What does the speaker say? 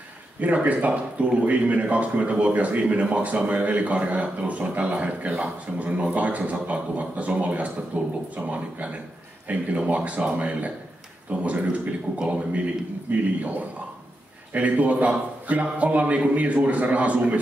Irakista tullut ihminen, 20-vuotias ihminen maksaa meidän elinkaariajattelussaan tällä hetkellä semmoisen noin 800 000, Somaliasta tullut samanikäinen henkilö maksaa meille tuommoisen 1,3 miljoonaa. Eli kyllä ollaan niin suurissa rahasummissa.